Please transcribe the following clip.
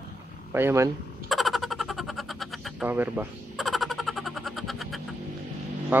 Payaman. Power ba?